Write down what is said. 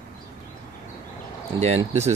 And then this is